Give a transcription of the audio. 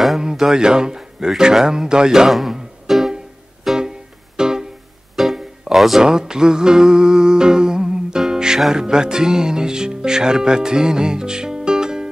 Möhkəm dayan, möhkəm dayan. Azadlığın şərbətin iç, şərbətin iç.